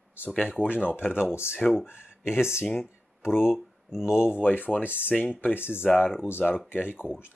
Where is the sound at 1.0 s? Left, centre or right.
Centre.